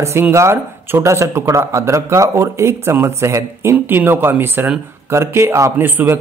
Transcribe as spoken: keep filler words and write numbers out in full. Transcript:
सिंगार, छोटा सा टुकड़ा अदरक का और एक चम्मच शहद, इन तीनों का मिश्रण करके आपने सुबह।